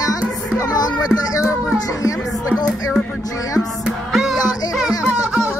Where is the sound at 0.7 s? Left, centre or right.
Left.